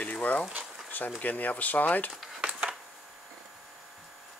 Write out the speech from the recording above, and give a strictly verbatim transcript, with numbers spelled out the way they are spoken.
Really well. Same again the other side.